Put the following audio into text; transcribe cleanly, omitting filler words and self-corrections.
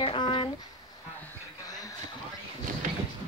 On.